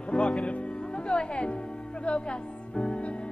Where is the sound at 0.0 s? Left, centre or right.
Left.